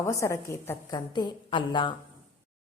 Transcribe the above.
ಅವಸರಕ್ಕೆ ತಕ್ಕಂತೆ ಅಲ್ಲ.